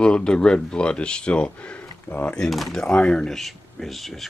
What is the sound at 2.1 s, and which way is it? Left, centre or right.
Speech, left.